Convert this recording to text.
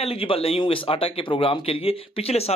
Eligible नहीं हूँ इस आटा के प्रोग्राम के लिए। पिछले साल।